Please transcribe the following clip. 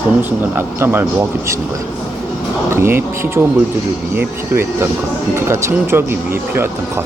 보는 순간 아까 말 뭐가 겹치는 거야? 그의 피조물들을 위해 필요했던 것. 그가 창조하기 위해 필요했던 것.